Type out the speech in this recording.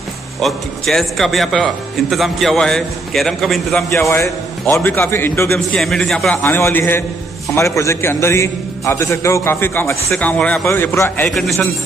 और चेस का भी यहाँ पर इंतजाम किया हुआ है, कैरम का भी इंतजाम किया हुआ है और भी काफी इंडोर गेम्स की एमिनिटीज यहाँ पर आने वाली है हमारे प्रोजेक्ट के अंदर ही। आप देख सकते हो काफी काम अच्छे से काम हो रहा है यहाँ पर। ये पूरा एयर कंडीशन।